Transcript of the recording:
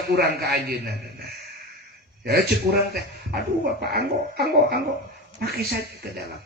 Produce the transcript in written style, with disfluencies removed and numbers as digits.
Urang ka anjeunna. Ya cek urang teh, aduh Bapak anggo, anggo, anggo, pakai saja ke dalam.